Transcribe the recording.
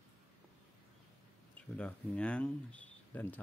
Sudah kenyang dan capek.